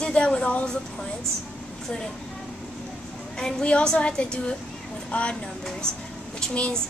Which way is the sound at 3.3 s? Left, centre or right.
Centre.